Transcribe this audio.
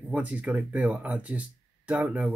Once he's got it built, I just don't know.